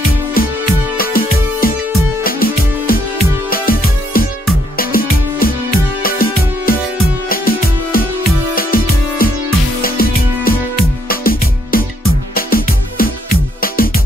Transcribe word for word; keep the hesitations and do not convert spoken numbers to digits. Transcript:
(no speech)